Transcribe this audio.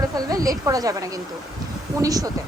ফেলবেন, লেট করা যাবে না কিন্তু। 1900-তে।